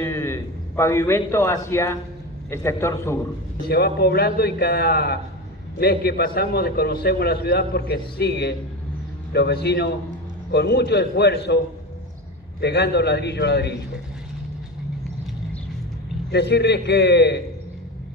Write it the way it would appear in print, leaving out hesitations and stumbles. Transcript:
El pavimento hacia el sector sur. Se va poblando y cada mes que pasamos desconocemos la ciudad porque sigue los vecinos con mucho esfuerzo pegando ladrillo a ladrillo. Decirles que